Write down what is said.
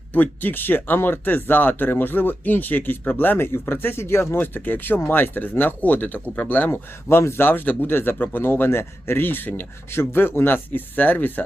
Потікші амортизатори, можливо, інші якісь проблеми. І в процесі діагностики, якщо майстер знаходить таку проблему, вам завжди буде запропоноване рішення, щоб ви у нас із сервіса.